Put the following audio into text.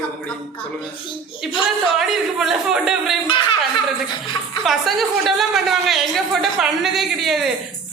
முடியும் சொல்லுங்க. இப்போதான் தோணி இருக்கு போல போட்டோ ஃப்ரேம் பண்றதுக்கு. பசங்க போட்டோலாம் பண்ணுவாங்க, எங்க போட்டோ பண்ணதே கிடையாது.